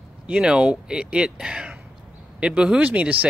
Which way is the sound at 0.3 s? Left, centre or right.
Right.